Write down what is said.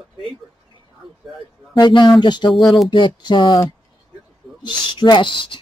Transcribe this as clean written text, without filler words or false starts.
Right now I'm just a little bit stressed.